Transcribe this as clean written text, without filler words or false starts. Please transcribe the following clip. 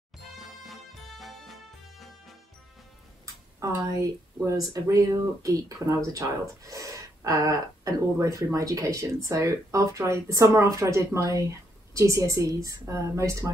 I was a real geek when I was a child, and all the way through my education. So the summer after I did my GCSEs, most of my